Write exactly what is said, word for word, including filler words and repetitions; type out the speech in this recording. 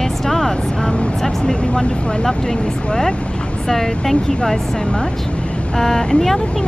Stars. Um, it's absolutely wonderful. I love doing this work. So thank you guys so much. Uh, and the other thing